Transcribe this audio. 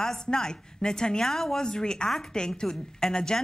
Last night, Netanyahu was reacting to an agenda.